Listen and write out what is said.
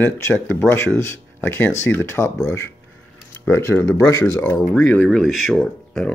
Check the brushes. I can't see the top brush, but the brushes are really, really short. I don't